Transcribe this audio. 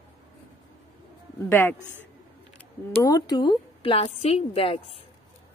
Bags. No to plastic bags.